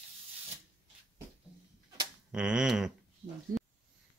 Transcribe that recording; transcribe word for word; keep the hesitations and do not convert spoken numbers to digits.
Mm. Mm-hmm.